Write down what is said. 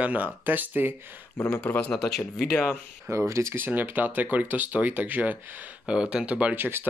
Na testy, budeme pro vás natáčet videa. Vždycky se mě ptáte, kolik to stojí, takže tento balíček.